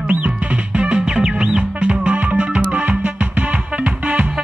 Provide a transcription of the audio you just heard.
(no speech)